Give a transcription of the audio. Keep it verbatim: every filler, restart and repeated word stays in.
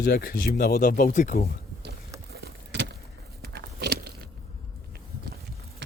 Jak zimna woda w Bałtyku.